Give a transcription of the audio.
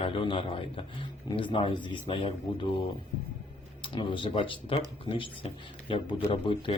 Альона Райда. Не знаю, звісно, як буду, ну, ви вже бачите, да, по книжці, як буду робити.